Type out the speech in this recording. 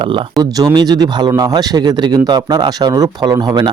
জমি যদি ভালো না হয় সেক্ষেত্রে কিন্তু আপনার আশানুরূপ ফলন হবে না।